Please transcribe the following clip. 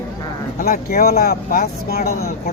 ಅಲ್ಲ, ಕೇವಲ ಪಾಸ್ ಮಾಡೋದು.